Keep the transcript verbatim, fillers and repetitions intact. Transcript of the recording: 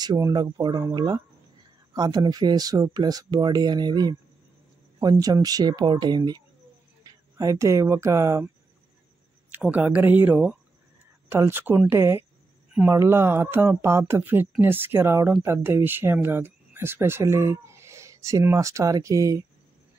ఉండకపోవడం వల్ల అతని face plus body అనేది కొంచెం షేప్ అవుట్ అయింది. అయితే ఒక ఒక అగ్ర హీరో తలుచుకుంటే మళ్ళా అతను పాత ఫిట్నెస్కి రావడం పెద్ద విషయం కాదు. Especially cinema స్టార్కి.